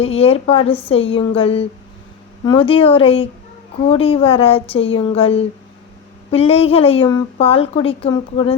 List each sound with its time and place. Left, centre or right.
0.0 s a woman's voice: left